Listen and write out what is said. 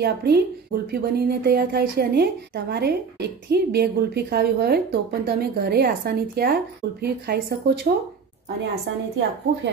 આપણી ગુલ્ફી બનીને તૈયાર થાય છે. અને તમારે 1થી 2 ગુલ્ફી ખાવી હોય તો પણ તમે ઘરે આસાનીથી આ ગુલ્ફી ખાઈ શકો છો અને આસાનીથી આખું.